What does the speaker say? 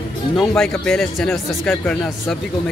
नोंग भाई का पहले चैनल सब्सक्राइब करना सभी को मैं।